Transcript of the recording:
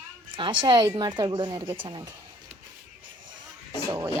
ಆಶಾ ಇದು ಮಾಡ್ತಾಳೆ ಬಿಡು ನೆರಿಗೆ ಚೆನ್ನಾಗಿ. ಸೊ.